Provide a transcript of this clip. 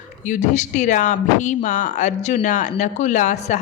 Yudhishthira, Bhima, Arjuna, Nakula.